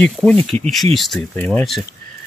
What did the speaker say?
И коники и чистые, понимаете?